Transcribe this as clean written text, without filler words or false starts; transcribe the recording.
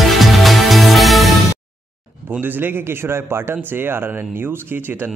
बूंदी जिले के केशोरायपाटन से RNN news के चेतन।